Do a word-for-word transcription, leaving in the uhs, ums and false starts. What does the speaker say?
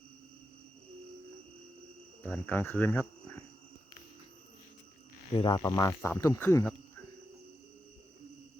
ตอนกลางคืนครับ เวลาประมาณสามทุ่มครึ่งครับ